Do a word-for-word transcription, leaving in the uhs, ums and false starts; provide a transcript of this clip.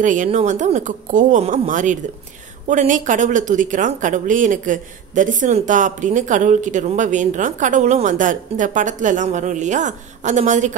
எண்ணம் வந்து அவனுக்கு கோவமாக மாறிடுது. உடனே கடவுளை துதிக்கிறான். கடவுளே எனக்கு தரிசனம் தா அப்படின்னு கடவுள்கிட்ட ரொம்ப வேண்டுறான். கடவுளும் வந்தார். இந்த படத்துலலாம் வரும் இல்லையா, அந்த மாதிரி.